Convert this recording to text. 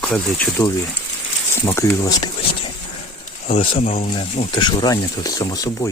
Показує чудові смакові властивості. Але саме головне, ну, те, що раннє, то само собою.